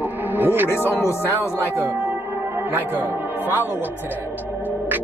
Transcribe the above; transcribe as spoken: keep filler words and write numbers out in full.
Ooh, this almost sounds like a like a follow-up to that.